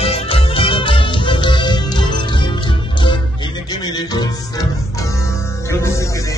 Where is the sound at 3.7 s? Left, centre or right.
Centre.